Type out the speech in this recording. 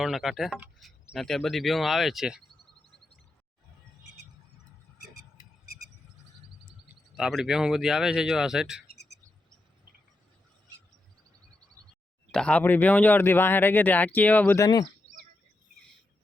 રોડના કાંઠે ને ત્યાં બધી ભેહું આવે છે. તો આપણી ભેહું બધી આવે છે જો આ સાઈડ. તો આપણી ભેહું જો અડધી વાહે રહી ગઈ, તે હાકી એવા બધાની.